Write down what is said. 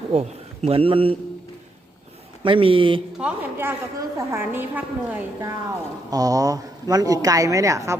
โอ้ เหมือนมันไม่มี ของแหมอย่างก็คือสถานีพักเหนื่อยเจ้า อ๋อ มันอีกไกลไหมเนี่ยครับ